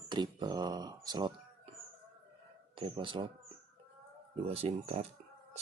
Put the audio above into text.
Triple slot, 2 SIM card.